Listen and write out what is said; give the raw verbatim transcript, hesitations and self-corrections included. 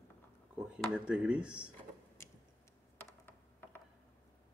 Cojinete gris.